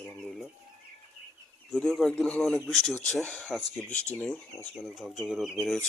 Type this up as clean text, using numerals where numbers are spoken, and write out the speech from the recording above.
আলহামদুলিল্লাহ। যদিও কয়েকদিন হলো অনেক বৃষ্টি হচ্ছে, আজকে বৃষ্টি নেই, আজকে অনেক ঝকঝকে রোদ বেরোয়েছে।